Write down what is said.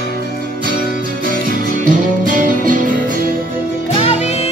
Bravi!